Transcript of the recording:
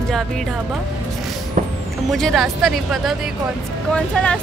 पंजाबी ढाबा। मुझे रास्ता नहीं पता तो ये कौन सा रास्ता।